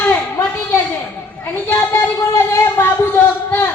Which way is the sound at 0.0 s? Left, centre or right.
Left.